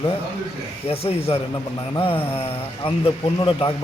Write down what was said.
SI sir என்ன பண்ணாங்கன்னா, அந்த பொண்ணோட டாக்குமெண்ட்.